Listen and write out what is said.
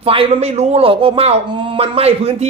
ไฟมันไม่รู้หรอกว่ามันไหม้พื้นที่